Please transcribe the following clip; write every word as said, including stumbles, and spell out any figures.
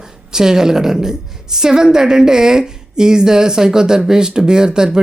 చేయగలగడండి. Seventh ఏంటంటే is the psychotherapist, behaviour therapy.